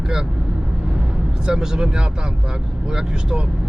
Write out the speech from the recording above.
Chcemy, żeby miała tam, tak? Bo jak już to